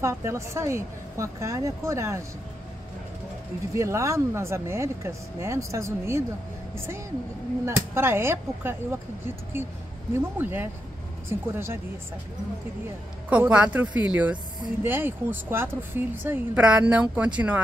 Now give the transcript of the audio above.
Fato dela sair com a cara e a coragem e viver lá nas Américas, né, nos Estados Unidos, isso aí, para a época, eu acredito que nenhuma mulher se encorajaria, sabe? Não teria. Com quatro filhos. Né, e com os quatro filhos ainda. Para não continuar.